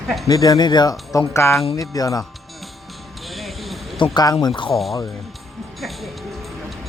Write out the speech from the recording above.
นิดเดียวนิดเดียว ตรงกลางนิดเดียวเนาะ ตรงกลางเหมือนขอเลย